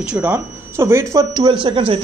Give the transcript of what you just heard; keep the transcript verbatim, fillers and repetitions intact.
Switch it on. So wait for twelve seconds.